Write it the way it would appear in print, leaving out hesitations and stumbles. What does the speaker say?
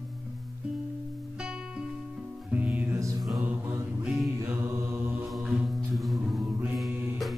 Lead us from unreal to real.